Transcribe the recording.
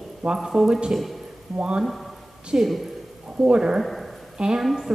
Walk forward 2. 1, 2, quarter, and 3.